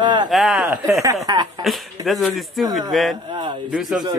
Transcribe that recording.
Ah, that was stupid, man. Do something.